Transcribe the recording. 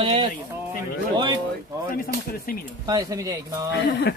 です。はい。久々もそれセミで。はい、セミでいきます。